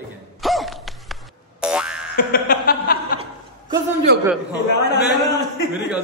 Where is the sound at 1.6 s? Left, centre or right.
Centre.